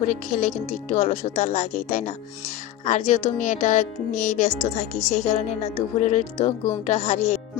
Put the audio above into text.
খেলে কিন্তু একটু অলসতা লাগেই, তাই না? আর যেহেতু মেয়েটা নিয়েই ব্যস্ত থাকি, সেই কারণে না দুপুরের ওই তো ঘুমটা হারিয়ে।